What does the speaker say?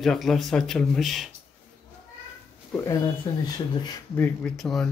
Sıcaklar saçılmış. Bu Enes'in işidir büyük bir ihtimalle.